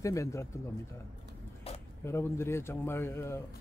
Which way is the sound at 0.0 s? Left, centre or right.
Centre.